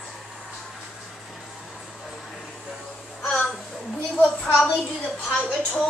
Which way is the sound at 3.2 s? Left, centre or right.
Centre.